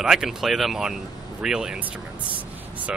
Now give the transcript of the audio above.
But I can play them on real instruments. So.